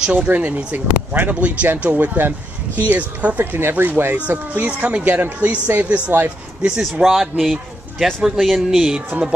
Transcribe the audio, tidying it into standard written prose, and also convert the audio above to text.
Children, and he's incredibly gentle with them. He is perfect in every way. So please come and get him. Please save this life. This is Rodney, desperately in need from the